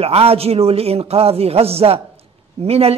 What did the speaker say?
العاجل لإنقاذ غزة من.